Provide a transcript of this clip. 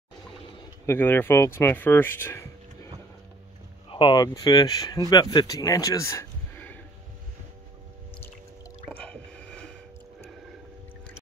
Look at there, folks, my first hogfish. It's about 15 inches.